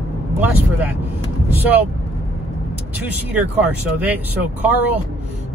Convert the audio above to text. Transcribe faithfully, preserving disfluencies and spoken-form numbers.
Blessed for that. So two-seater car. So they, so Carl.